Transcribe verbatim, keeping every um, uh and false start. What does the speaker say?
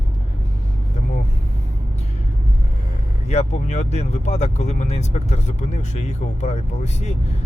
Тому е, я пам'ятаю один випадок, коли мене інспектор зупинив, що я їхав у правій полосі.